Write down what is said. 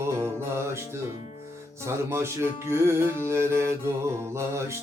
Dolaştım, sarmaşık güllere dolaştım.